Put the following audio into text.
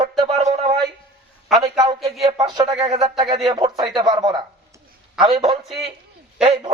করতে পারবো না ভাই। আমি কাউকে গিয়ে 500 টাকা 1000 টাকা দিয়ে ভোট চাইতে পারবো না। আমি বলছি এই।